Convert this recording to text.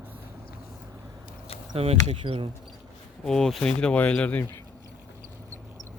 Hemen çekiyorum. Oo, seninki de bayağı ilerideymiş.